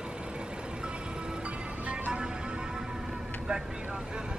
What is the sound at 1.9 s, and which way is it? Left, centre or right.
Music, right.